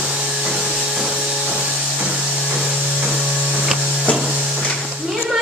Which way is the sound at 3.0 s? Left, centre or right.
Centre.